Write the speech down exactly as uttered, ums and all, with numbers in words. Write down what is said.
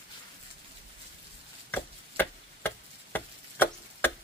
(no speech)